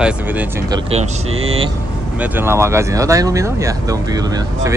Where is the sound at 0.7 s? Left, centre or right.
Right.